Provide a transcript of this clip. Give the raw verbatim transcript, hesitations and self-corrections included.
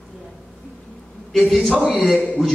If he told you that, would you?